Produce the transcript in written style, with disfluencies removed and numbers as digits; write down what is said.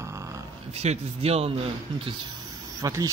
Все это сделано, ну, то есть в отличном.